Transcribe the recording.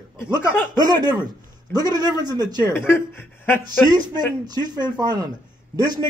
Look at the difference. Look at the difference in the chair, bro. She's fitting fine on it. This nigga.